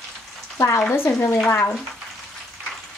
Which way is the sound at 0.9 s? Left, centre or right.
Left.